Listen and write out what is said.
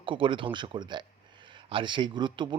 করে ধ্বংস করে দেয়। আর সেই গুরুত্বপূর্ণ।